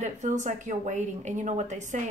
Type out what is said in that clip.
It feels like you're waiting. And you know what they say,